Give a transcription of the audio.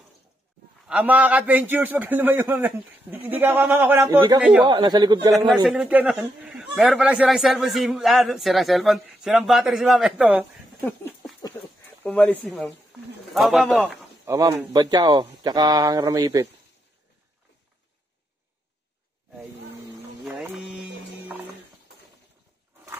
Ang mga ka-adventures, wag ka lumayo, ma'am. Hindi ka kuha, ma'am, ako ng Hindi ka kuha, nasa likod ka lang, ma'am. Nasa likod ka nun. Meron palang sirang cellphone si... Sirang cellphone, sirang battery si ma'am. Ito. Umalis si ma'am. Oh, ma'am, oh. Oh, ma'am, batya oh. Tsaka hanger na maipit. Ay, ay.